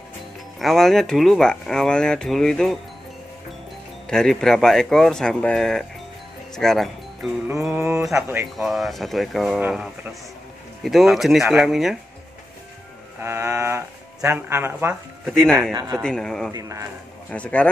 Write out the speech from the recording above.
Awalnya dulu, Pak, awalnya dulu itu dari berapa ekor sampai sekarang? Dulu satu ekor. Satu ekor. Terus itu jenis sekarang, kelaminnya? Jan anak apa? Betina ya, betina. Betina. Nah, sekarang.